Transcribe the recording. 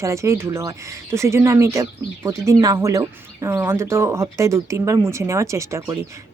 ছাড়াছাড়ি ধুলো হয়। তো সেই জন্য আমি এটা প্রতিদিন না হলেও অন্তত সপ্তাহে 2-3 বার মুছে নেওয়ার চেষ্টা করি।